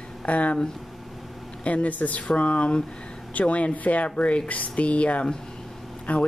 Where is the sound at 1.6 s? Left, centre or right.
Left.